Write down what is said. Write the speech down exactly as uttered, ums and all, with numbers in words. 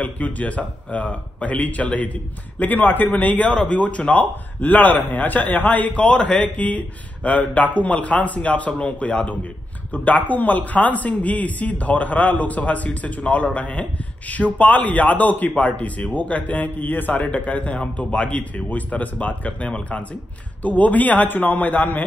Cues जैसा पहली चल रही थी, लेकिन वो आखिर में नहीं गया और अभी वो चुनाव लड़ रहे हैं। अच्छा, यहाँ एक और है कि डाकू मलखान सिंह आप सब लोगों को याद होंगे, तो डाकू मलखान सिंह भी इसी धौरहरा लोकसभा सीट से चुनाव लड़ रहे हैं शिवपाल यादव की पार्टी से। वो कहते हैं कि ये सारे डकैत हैं, हम तो बागी थे, वो इस तरह से बात करते हैं मलखान सिंह, तो वो भी यहाँ चुनाव मैदान में है।